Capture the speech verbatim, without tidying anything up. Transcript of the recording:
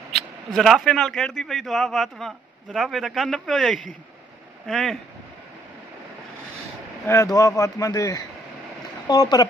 ज़राफे नाल खेडदी पई दुआ फातिमा, ज़राफे दा कन्न पे होया ही हैं। ए दुआ फातिमा दे ओ पर।